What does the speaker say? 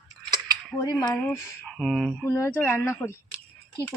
গরিব মানুষ, উনুনে তো রান্না করি, কি।